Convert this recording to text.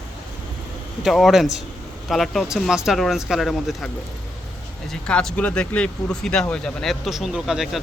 এটা অরেঞ্জ কালারটা হচ্ছে মাস্টার অরেঞ্জ কালারের মধ্যে থাকবে। এই যে কাজগুলো দেখলেই পুরো ফিদা হয়ে যাবেন, এত সুন্দর কাজ একটা।